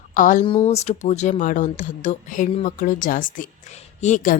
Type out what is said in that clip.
Almost ಪೂಜೆ ಮಾಡುವಂತಹದ್ದು ಹೆಣ್ಮಕ್ಳು ಜಾಸ್ತಿ. ಈ.